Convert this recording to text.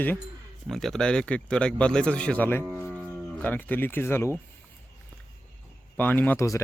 मग ते आता डायरेक्ट एक तर डायरेक्ट बदलायचाच विषय झाला आहे, कारण की ते लिकेज झालं हो. पाणी महत्त्वाचं.